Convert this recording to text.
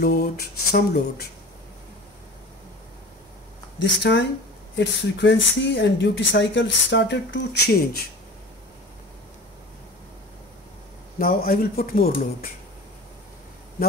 Load, some load. This time its frequency and duty cycle started to change. Now I will put more load. Now